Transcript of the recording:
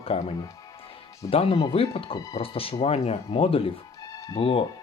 Каменю. В даному випадку розташування модулів було.